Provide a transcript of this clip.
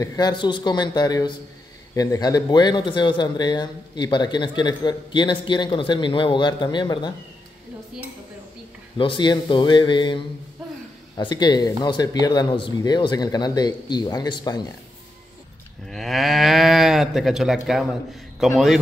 Dejar sus comentarios, en dejarle buenos deseos a Andrea y para quienes quieren conocer mi nuevo hogar también, ¿verdad? Lo siento, pero pica. Lo siento, bebé. Así que no se pierdan los videos en el canal de Iván España. Ah, te cachó la cámara. Como dijo.